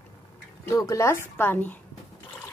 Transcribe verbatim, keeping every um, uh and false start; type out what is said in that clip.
दो गिलास पानी।